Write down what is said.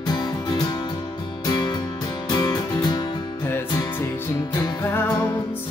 Hesitation compounds.